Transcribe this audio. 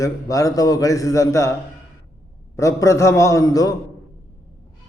ಭಾರತವು ಗಳಿಸಿದಂಥ ಪ್ರಪ್ರಥಮ ಒಂದು.